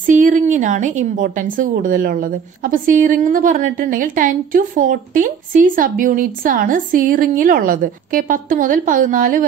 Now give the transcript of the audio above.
C റിങ്ങിനാണ് importance കൂടുതലുള്ളത്. അപ്പൊ C ring എന്ന് പറഞ്ഞിട്ടുണ്ടെങ്കിൽ 10 to 14 C sub units ആണ് സി റിങ്ങിലുള്ളത്. ഓക്കെ, 10 മുതൽ 14.